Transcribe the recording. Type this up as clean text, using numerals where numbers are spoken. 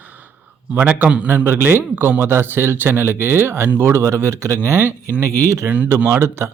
வணக்கம் நண்பர்களே, கோமாதா சேல் சேனலுக்கு அன்போடு வரவேற்கிறேங்க. இன்றைக்கி ரெண்டு மாடு.